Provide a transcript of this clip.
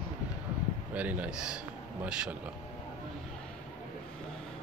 Very nice, mashallah.